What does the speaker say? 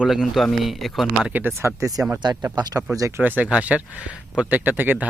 কিন্তু আমি এখন মার্কেটে ছাড়তেছি। আমার 4টা 5টা প্রজেক্ট রয়েছে ঘাসের, প্রত্যেকটা থেকে।